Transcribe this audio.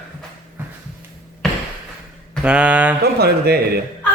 나 점프 안 해도 돼, 예리야.